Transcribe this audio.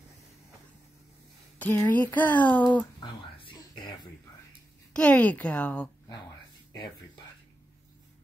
There you go. I want to see everybody. There you go. I want to see everybody.